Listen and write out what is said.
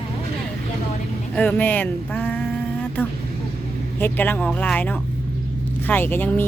เออแม่นป้าโต เฮ็ดกำลังออกลายเนาะ ไข่ก็ยังมี